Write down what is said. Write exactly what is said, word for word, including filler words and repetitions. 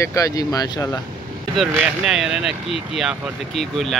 اک جی ماشاءاللہ۔ ادھر ویکھنے آ یار نا کی کی آفر تے کی کوئی۔